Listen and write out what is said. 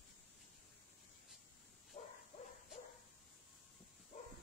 (no speech)